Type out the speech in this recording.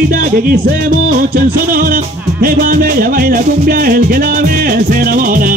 Que quise mucho en Sonora, que cuando ella baila cumbia, el que la ve se enamora.